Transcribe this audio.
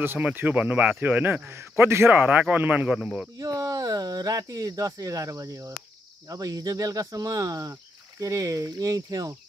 बजेसम्म थियो भन्नुभएको थियो होइन, कतिखेर हराएको अनुमान गर्नुभयो? यो राति 10-11 बजे हो। अब हिजो बेलुकासम्म के अरे यहीँ थियौँ।